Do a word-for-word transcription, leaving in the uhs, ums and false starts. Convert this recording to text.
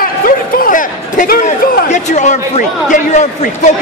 thirty-five. Yeah, pick thirty-five. Get your arm free. Get your arm free. Focus.